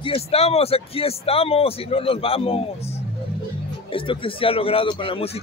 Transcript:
Aquí estamos y no nos vamos. Esto que se ha logrado con la música.